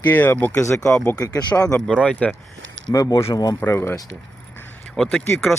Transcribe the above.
Або КЗК, або ККШ, набирайте, ми можемо вам привезти. Отакі.